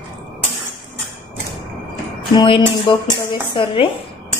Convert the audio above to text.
ମୁଁ ଏ ନିମ୍ବ ଫୁଲ ବେସରରେ।